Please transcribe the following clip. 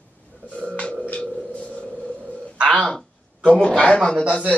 Ah, ¿cómo cae, man?